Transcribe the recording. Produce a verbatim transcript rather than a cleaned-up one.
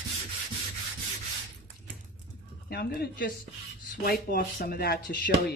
Now I'm gonna just swipe off some of that to show you.